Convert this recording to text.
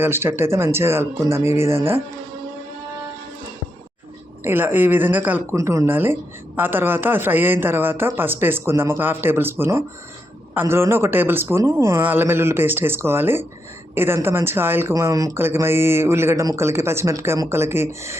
కలిసేటట్టు అయితే మంచిగా కలుపుకుందాం ఈ విధంగా. ఇలా ఈ విధంగా కలుపుకుంటూ ఉండాలి. ఆ తర్వాత ఫ్రై అయిన తర్వాత పసుపు వేసుకుందాం, ఒక half table spoon. అందులోనే ఒక టేబుల్ స్పూను అల్లం వెల్లుల్లి పేస్ట్ వేసుకోవాలి. ఇదంతా మంచిగా ఆయిల్కి ముక్కలకి, ఈ ఉల్లిగడ్డ ముక్కలకి, పచ్చిమిరపకాయ ముక్కలకి.